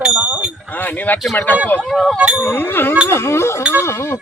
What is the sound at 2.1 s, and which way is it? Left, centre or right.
Speech, centre.